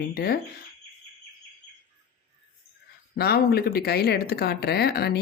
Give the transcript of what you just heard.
அப்படின்ட்டு. நான் உங்களுக்கு இப்படி கையில் எடுத்து காட்டுறேன். ஆனால்